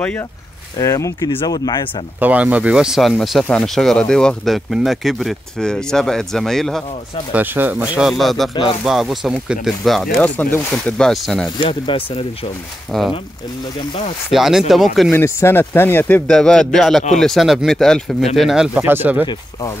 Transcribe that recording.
شوية، ممكن يزود معايا سنة. طبعا ما بيوسع المسافة عن الشجرة دي، واخده منها كبرت في سبقت زمايلها. سبقت. ما شاء الله داخله 4 بوصه ممكن تتباع دي أصلا، دي ممكن تتباع السنة دي. دي هتتباع السنة دي ان شاء الله. تمام. اللي جنبها هتستنى يعني انت ممكن من السنة الثانية تبدا بقى تبيع لك كل سنة ب 100,000 ب 200,000 حسب. تخف.